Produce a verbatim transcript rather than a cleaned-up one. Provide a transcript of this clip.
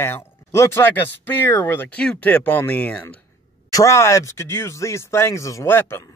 out. Looks like a spear with a Q-tip on the end. Tribes could use these things as weapons.